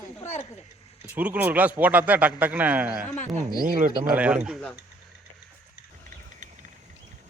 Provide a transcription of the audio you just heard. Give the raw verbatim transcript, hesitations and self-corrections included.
சுருக்குன்னு ஒரு கிளாஸ் போட்டா தான் டக்கு டக்குன்னு. ம், நீங்களும் ஒரு டம்ளர் போடுங்க.